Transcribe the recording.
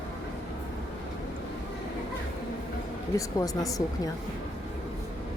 Віскозна сукня.